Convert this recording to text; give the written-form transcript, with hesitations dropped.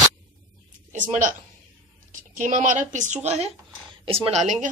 इसमें कीमा हमारा पिस चुका है, इसमें डालेंगे।